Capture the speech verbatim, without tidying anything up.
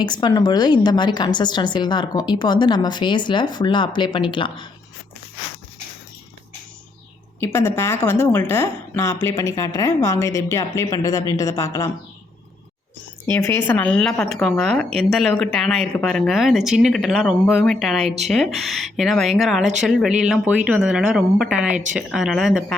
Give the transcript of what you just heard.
Mix பண்ணும்பொழுது இந்த மாதிரி கன்சிஸ்டன்சியில் தான் இருக்கும். இப்போ வந்து நம்ம ஃபேஸில் ஃபுல்லாக அப்ளை பண்ணிக்கலாம். இப்போ அந்த பேக்கை வந்து உங்கள்கிட்ட நான் அப்ளை பண்ணி காட்டுறேன். வாங்க, இதை எப்படி அப்ளை பண்ணுறது அப்படின்றத பார்க்கலாம். என் ஃபேஸை நல்லா பார்த்துக்கோங்க, எந்த அளவுக்கு டேன் ஆகிருக்கு பாருங்கள். இந்த சின்னுக்கிட்டலாம் ரொம்பவுமே டேன் ஆயிடுச்சு. ஏன்னா பயங்கர அலைச்சல், வெளியெல்லாம் போயிட்டு வந்ததுனால ரொம்ப டேன் ஆயிடுச்சு. அதனால தான் இந்த.